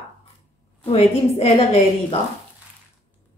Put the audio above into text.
وهذه مسألة غريبة.